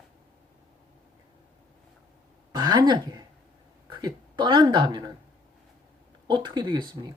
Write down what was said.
만약에 그게 떠난다 하면은 어떻게 되겠습니까?